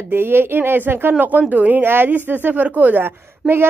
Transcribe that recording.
Cadeeyey in aysan ka noqon doonin aadista safarkooda.